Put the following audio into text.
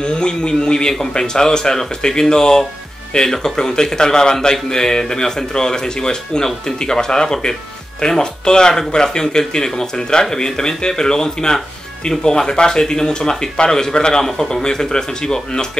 Muy, muy, muy bien compensado. O sea, los que estáis viendo, los que os preguntéis qué tal va Van Dijk de medio centro defensivo, es una auténtica pasada, porque tenemos toda la recuperación que él tiene como central, evidentemente, pero luego encima tiene un poco más de pase, tiene mucho más disparo, que sí es verdad que a lo mejor como medio centro defensivo no es que